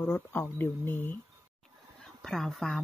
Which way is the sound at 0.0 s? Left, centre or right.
Left.